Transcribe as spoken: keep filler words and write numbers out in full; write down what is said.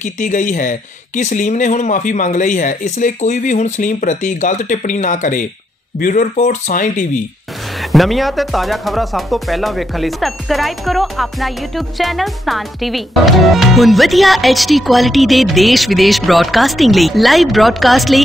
کیتی گئی ہے کہ سلیم نے ہن معافی منگ لئی ہے، اس لئی کوئی وی ہن سلیم پرتی غلط ٹپنی نہ کرے۔ بیورو رپورٹ، سانجھ ٹی وی۔ نویاں تے تازہ خبراں سب توں پہلاں ویکھن لئی سبسکرائب کرو اپنا YouTube channel سانجھ ٹی وی۔ ہن ودھیا H D quality دے دیش ودیش براڈکاسٹنگ لئی، لائیو براڈکاسٹ لئی۔